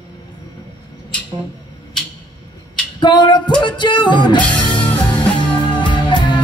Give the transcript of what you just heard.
Gonna put you down.